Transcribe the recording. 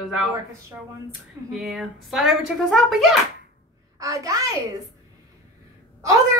Those out. Orchestra ones. Yeah. Slide over, check those out. But yeah. Guys, all there